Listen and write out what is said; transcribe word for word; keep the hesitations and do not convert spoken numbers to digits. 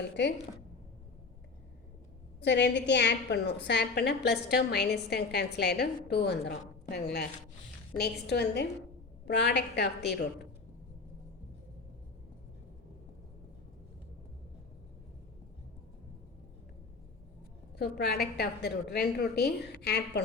சொல்லிட்டு ஸோ ரெண்டுத்தையும் ஆட் பண்ணும். ஸோ ஆட் பண்ணால் plus term minus term cancel ஆகிடும், டூ வந்துடும், சரிங்களா? நெக்ஸ்ட் வந்து product of the root. So product of the root, ரெண்டு ரூட்டையும் ஆட் பண்ணும்.